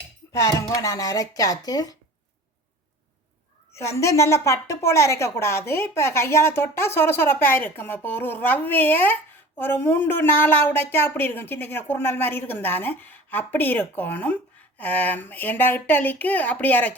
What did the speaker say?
பாருங்க, நான் அரைச்சாச்சு. இது வந்து நல்லா பட்டு போல் அரைக்கக்கூடாது. இப்போ கையால் தொட்டால் சொர சொரப்பாக இருக்கும். இப்போ ஒரு ரவ்வையை ஒரு 3 4 உடைச்சா அப்படி இருக்கும், சின்ன சின்ன குறுநல் மாதிரி இருக்கும் தானே, அப்படி இருக்கணும். ஏண்டா இட்டலிக்கு அப்படி அரைச்ச.